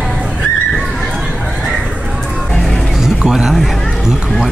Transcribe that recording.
Look what